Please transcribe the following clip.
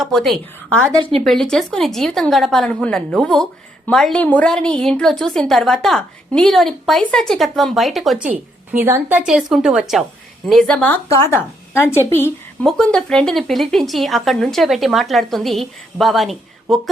పోతే ఆదర్శ్ని పెళ్లి చేసుకుని జీవితం గడపాలనుకున్న నువ్వు మళ్లీ మురారిని ఇంట్లో చూసిన తర్వాత నీలోని పైశాచికత్వం బయటకొచ్చి ఇదంతా చేసుకుంటూ వచ్చావు, నిజమా కాదా అని చెప్పి ముకుంద ఫ్రెండ్ని పిలిపించి అక్కడి నుంచోబెట్టి మాట్లాడుతుంది భవానీ. ఒక్క